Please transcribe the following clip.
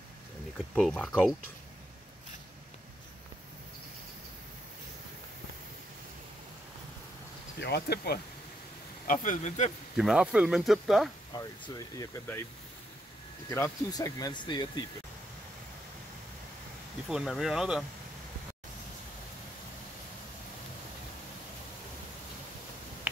And you could pull back out. You want a tip? A filming tip? Give me a filming tip there. Alright, so you could dive. You could have two segments to your tape. The phone memory run out though.